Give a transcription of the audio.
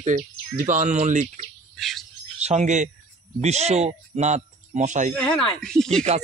দীপায়ন মল্লিক সঙ্গে বিশ্বনাথ মশাই কি কাজ।